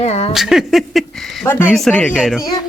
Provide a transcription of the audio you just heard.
મિશ્રીએ કર્યો.